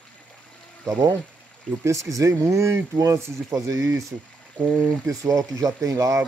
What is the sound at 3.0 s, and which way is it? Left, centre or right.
Speech, right.